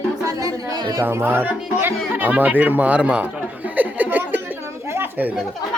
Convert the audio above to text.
এটা আমাদের মার মা। এই দেখো।